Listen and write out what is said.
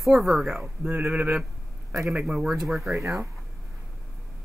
For Virgo. I can make my words work right now.